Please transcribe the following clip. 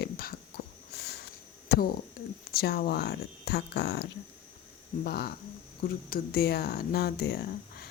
ভাগ্য। তো যাওয়ার, থাকার বা গুরুত্ব দেয়া না দেয়া।